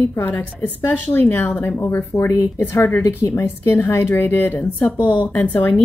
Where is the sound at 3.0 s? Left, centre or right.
Left.